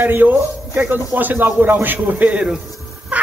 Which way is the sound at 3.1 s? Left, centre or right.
Centre.